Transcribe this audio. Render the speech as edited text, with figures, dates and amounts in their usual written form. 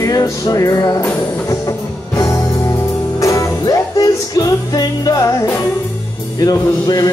Tears from your eyes. Let this good thing die. You know, 'cause baby,